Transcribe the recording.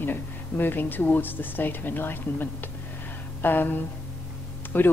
moving towards the state of enlightenment. We'd